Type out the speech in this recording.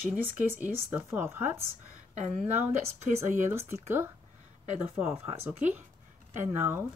In this case is the Four of Hearts. And now let's place a yellow sticker at the Four of Hearts, okay? And now